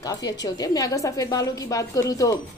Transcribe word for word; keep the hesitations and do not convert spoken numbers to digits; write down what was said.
काफ़ी अच्छे होते हैं। मैं अगर सफ़ेद बालों की बात करूँ तो।